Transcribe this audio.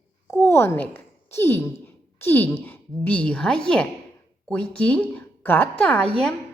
Коник, кінь, кінь бігає, кінь катає.